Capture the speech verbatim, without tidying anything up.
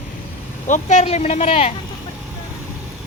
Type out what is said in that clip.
ಹೋಗ್ತಾ ಇರಲಿ ಮೇಡಮರೇ.